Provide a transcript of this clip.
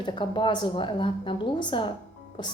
Така базова елегантна блуза.